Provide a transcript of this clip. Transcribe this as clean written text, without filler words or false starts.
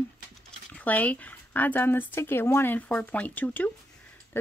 Play. Odds on this ticket 1 in 4.22. The